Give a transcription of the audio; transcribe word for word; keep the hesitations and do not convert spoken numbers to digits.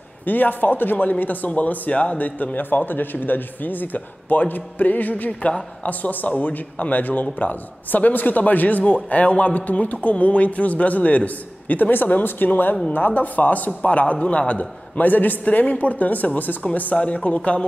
E a falta de uma alimentação balanceada e também a falta de atividade física pode prejudicar a sua saúde a médio e longo prazo. Sabemos que o tabagismo é um hábito muito comum entre os brasileiros e também sabemos que não é nada fácil parar do nada, mas é de extrema importância vocês começarem a colocar a